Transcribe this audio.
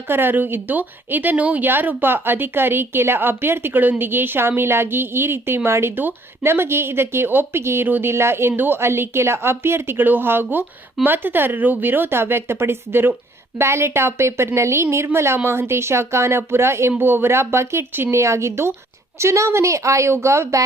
ತಕರಾರು ಇದ್ದು, ಇದನ್ನು ಯಾರೊಬ್ಬ ಅಧಿಕಾರಿ ಕೆಲ ಅಭ್ಯರ್ಥಿಗಳೊಂದಿಗೆ ಶಾಮೀಲಾಗಿ ಈ ರೀತಿ ಮಾಡಿದ್ದು, ನಮಗೆ ಇದಕ್ಕೆ ಒಪ್ಪಿಗೆ ಇರುವುದಿಲ್ಲ ಎಂದು ಅಲ್ಲಿ ಕೆಲ ಅಭ್ಯರ್ಥಿಗಳು ಹಾಗೂ ಮತದಾರರು ವಿರೋಧ ವ್ಯಕ್ತಪಡಿಸಿದರು. ಬ್ಯಾಲೆಟ್ ಪೇಪರ್ನಲ್ಲಿ ನಿರ್ಮಲಾ ಮಹಂತೇಶ ಖಾನಾಪುರ ಎಂಬುವವರ ಬಕೆಟ್ ಚಿಹ್ನೆಯಾಗಿದ್ದು, ಚುನಾವಣೆ ಆಯೋಗ.